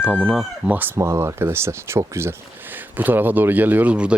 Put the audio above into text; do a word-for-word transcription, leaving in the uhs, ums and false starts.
Tamına masmavi arkadaşlar. Çok güzel. Bu tarafa doğru geliyoruz. Burada